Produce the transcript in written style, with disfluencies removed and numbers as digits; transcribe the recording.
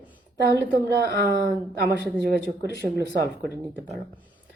তাহলে তোমরা আমার সাথে যোগাযোগ করে সেগুলো সলভ করে নিতে পারো।